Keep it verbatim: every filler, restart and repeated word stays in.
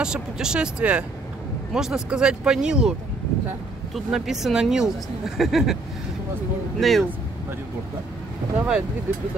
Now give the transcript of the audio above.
Наше путешествие, можно сказать, по Нилу. Да. Тут написано Нил. Нейл. Один борт, да? Давай, двигай туда.